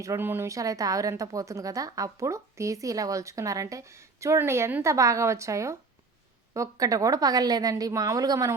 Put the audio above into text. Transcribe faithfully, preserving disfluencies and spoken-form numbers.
రెండు మూడు నిమిషాలు అయితే ఆవిరంతా పోతుంది కదా, అప్పుడు తీసి ఇలా వలుచుకున్నారంటే చూడండి ఎంత బాగా వచ్చాయో, ఒక్కటి కూడా పగలలేదండి. మామూలుగా మనం.